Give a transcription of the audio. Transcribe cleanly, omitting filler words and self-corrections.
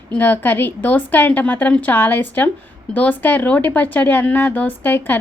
ఇంకా కర్రీ దోసకాయ అంటే మాత్రం చాలా ఇష్టం. దోసకాయ రోటి పచ్చడి అన్న, దోసకాయ కర్రీ.